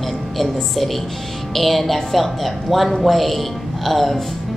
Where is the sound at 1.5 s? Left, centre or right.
Centre.